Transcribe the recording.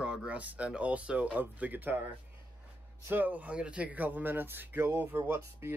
Progress and also of the guitar. So I'm going to take a couple minutes, go over what speed.